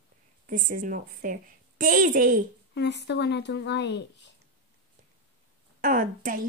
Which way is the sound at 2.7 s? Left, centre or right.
Left.